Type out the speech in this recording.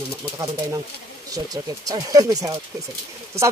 Magkakaroon tayo ng short circuit. So, sabi